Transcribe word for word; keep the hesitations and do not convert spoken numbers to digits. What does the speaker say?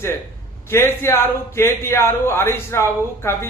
KCR, KTR, Harish Rao, Kavi.